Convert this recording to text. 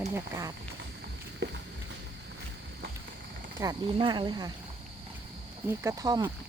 รยากาศ อากาศดีมากเลยค่ะ นี่กระท่อม